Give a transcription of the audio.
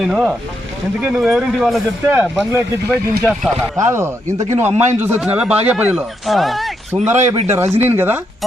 నేను ఎందుకే నువ్వు ఎవరింటి వాళ్ళు చెప్తే బండ్లో ఎక్కించిపోయి దించేస్తాడా? కాదు, ఇంతకీ నువ్వు అమ్మాయిని చూసి వచ్చినావే బాగేపల్లిలో, సుందరయ్య బిడ్డ రజనీని కదా?